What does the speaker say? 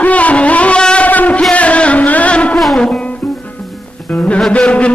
አጥንቴንም እንኩ፣ ነገር ግን።